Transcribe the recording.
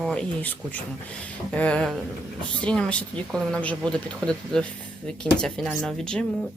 І скучно. Зустрінемося тоді, коли вона вже буде підходити до кінця фінального віджиму.